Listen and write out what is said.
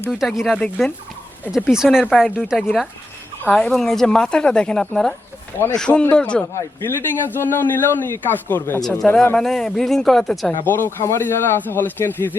দুইটা গিরা দেখবেন, এই যে পিছনের পায়ের দুইটা গিরা, এবং এই যে মাথাটা দেখেন আপনারা, অনেক সৌন্দর্য। ভাই, ব্রিডিং এর জন্য নিলেও কাজ করবে। আচ্ছা, যারা মানে ব্রিডিং করাতে চায়, হ্যাঁ, বড় খামারি যারা আছে হলস্টেইন।